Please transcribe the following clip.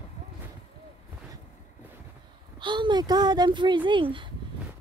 Oh my God, I'm freezing.